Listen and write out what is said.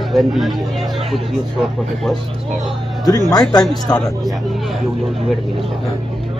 When the Foothills Road project was started? During my time it started. Yeah, you were the minister. Yeah.